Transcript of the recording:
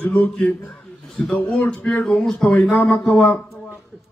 ضلعو کې چې د ووټ پیډ و موږ ته وینا مه کوه.